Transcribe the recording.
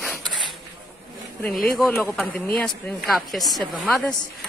Πριν λίγο, λόγω πανδημίας, πριν κάποιες εβδομάδες,